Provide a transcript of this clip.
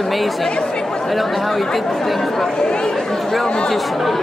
Amazing. I don't know how he did the things, but he's a real magician.